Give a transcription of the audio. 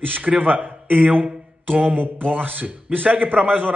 Escreva: eu tomo posse. Me segue para mais orações.